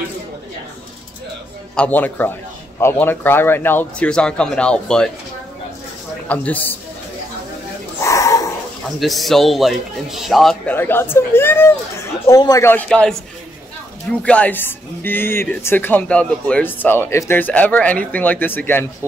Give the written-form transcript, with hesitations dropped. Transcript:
I want to cry. I want to cry right now. Tears aren't coming out, but I'm just so like in shock that I got to meet him. Oh my gosh, guys. You guys need to come down to Blairstown. If there's ever anything like this again,